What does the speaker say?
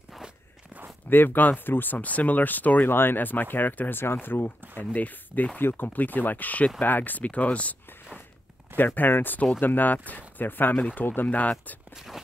They've gone through some similar storyline as my character has gone through, and they feel completely like shitbags because their parents told them that, their family told them that.